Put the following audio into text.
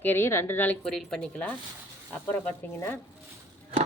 கீரையும் 2 நாளைக்கு பொரியல் பண்ணிக்கலாம். அப்புறம் பார்த்திங்கன்னா.